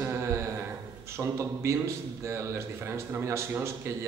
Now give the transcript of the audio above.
Són tot vins de les diferents denominacions que hi